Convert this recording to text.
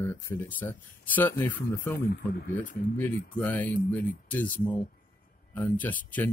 At Felixstowe. Certainly from the filming point of view, it's been really grey and really dismal and just